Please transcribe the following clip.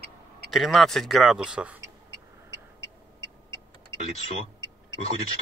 13 градусов. Лицо. Выходит, что.